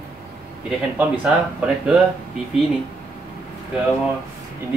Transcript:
Jadi handphone bisa connect ke TV ini, ke ini.